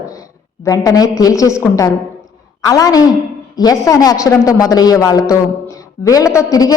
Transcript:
వెంటనే తేల్చేసుకుంటారు. అలానే ఎస్ అనే అక్షరంతో మొదలయ్యే వాళ్ళతో వీళ్లతో తిరిగే.